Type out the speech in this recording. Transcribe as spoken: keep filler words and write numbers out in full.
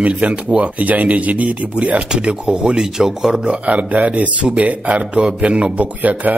mille vingt-trois. E jayndeji ɗi ɗi ɓuuri artude ko holi jogorɗo ardade suuɓe ardo Benno Bokk Yakar.